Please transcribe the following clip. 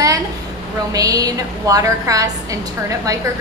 Romaine, watercress, and turnip microgreens.